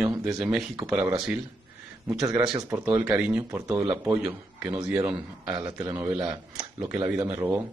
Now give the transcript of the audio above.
Desde México para Brasil. Muchas gracias por todo el cariño, por todo el apoyo que nos dieron a la telenovela Lo que la vida me robó.